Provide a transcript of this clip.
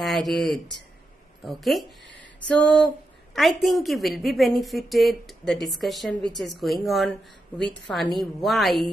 Married. Okay, so I think you will be benefited the discussion which is going on with Fanny White.